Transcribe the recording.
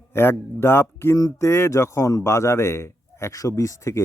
এক ডাব কিনতে যখন বাজারে 120 থেকে